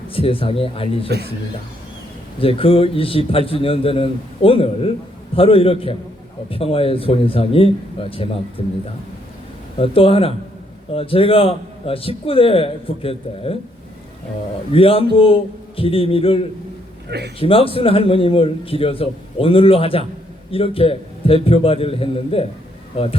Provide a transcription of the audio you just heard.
세상에 알리셨습니다. 이제 그 28주년 되는 오늘 바로 이렇게 평화의 소녀상이 제막됩니다. 또 하나 제가 19대 국회 때 위안부 기림일을 김학순 할머님을 기려서 오늘로 하자 이렇게 대표 발의를 했는데.